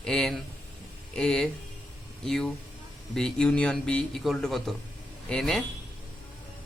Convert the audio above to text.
N A U B union B equal to কত? N A.